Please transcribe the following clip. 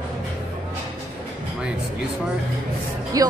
Am I excused for it? You.